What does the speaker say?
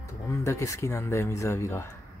どんだけ好きなんだよ、水浴びが。